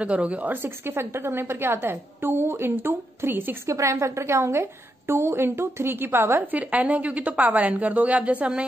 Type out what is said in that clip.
करोगे। और 6 के फैक्टर करने पर क्या आता है, 2 इंटू 3। 6 के प्राइम फैक्टर क्या होंगे, 2 इंटू 3 की पावर, फिर n है क्योंकि तो पावर n कर दोगे आप, जैसे हमने।